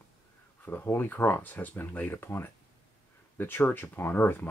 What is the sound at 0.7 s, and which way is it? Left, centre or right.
Speech, left.